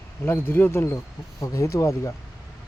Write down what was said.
అలాగే దుర్యోధనుడు ఒక హేతువాదిగా.